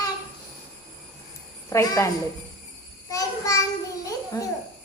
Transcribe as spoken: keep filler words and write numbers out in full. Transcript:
Fry പാനിൽ. Fry പാനിലിട്ടു.